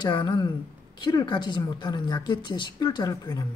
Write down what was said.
자는 키를 가지지 못하는 약개체 식별자를 표현합니다.